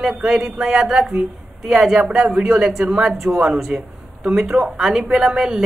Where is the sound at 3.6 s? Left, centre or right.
Centre.